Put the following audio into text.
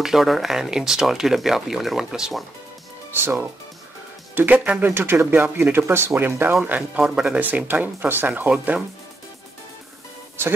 Bootloader and install TWRP on your OnePlus One. So to get Android to TWRP, you need to press volume down and power button at the same time, press and hold them. So